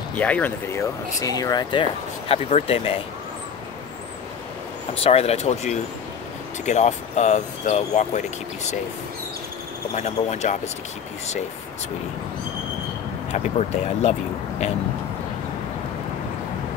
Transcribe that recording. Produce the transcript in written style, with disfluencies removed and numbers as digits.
Yeah, you're in the video. I'm seeing you right there. Happy birthday, May. I'm sorry that I told you to get off of the walkway to keep you safe. But my number one job is to keep you safe, sweetie. Happy birthday. I love you. And